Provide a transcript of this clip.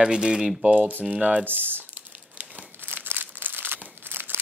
Heavy duty bolts and nuts.